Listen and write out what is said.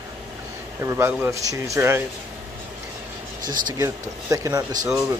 Everybody loves cheese, right? Just to get it to thicken up just a little bit.